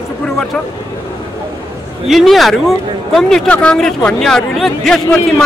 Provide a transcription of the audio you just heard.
कुरो गर्छ। यिनीहरू कम्युनिस्ट काङ्ग्रेस भन्नेहरूले देशप्रति।